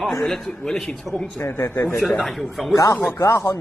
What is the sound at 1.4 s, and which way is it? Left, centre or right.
Speech, left.